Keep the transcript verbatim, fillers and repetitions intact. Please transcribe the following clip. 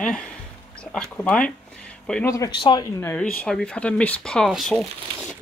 Yeah, it's Aquamate. But in other exciting news, so we've had a missed parcel.